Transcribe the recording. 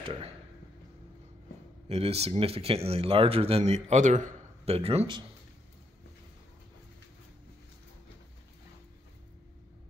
It is significantly larger than the other bedrooms.